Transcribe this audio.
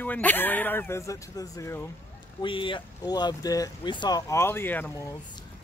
You enjoyed our visit to the zoo. We loved it. We saw all the animals.